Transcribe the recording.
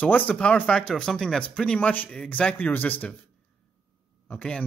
So what's the power factor of something that's pretty much exactly resistive? Okay, and